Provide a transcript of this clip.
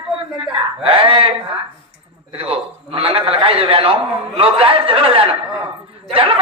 ఏయ్, ఇదిగో నువ్వు తలకాయ చదివాను, నువ్వు గాయ చదవలేను. జన.